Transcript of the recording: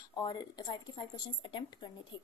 और 5 के 5 questions attempt करने थे।